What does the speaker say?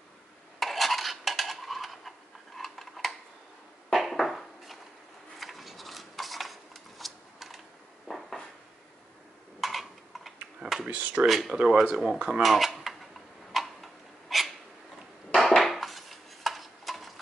Have to be straight, otherwise it won't come out.